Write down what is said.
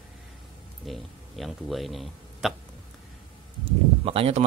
Nih, yang dua ini. Tek. Makanya teman.